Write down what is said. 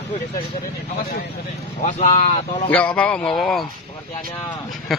Awaslah, tolong. Nggak apa-apa Om, nggak apa-apa Om. Pengertiannya.